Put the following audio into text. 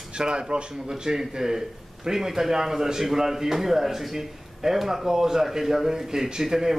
Sarà il prossimo docente primo italiano della Singularity University. È una cosa che ci tenevo.